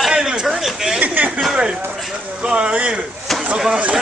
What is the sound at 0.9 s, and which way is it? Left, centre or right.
Speech, right.